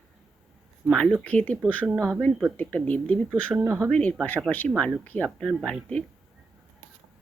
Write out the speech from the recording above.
মা লক্ষ্মী এতে প্রসন্ন হবেন, প্রত্যেকটা দেবদেবী প্রসন্ন হবেন। এর পাশাপাশি মা লক্ষ্মী আপনার বাড়িতে।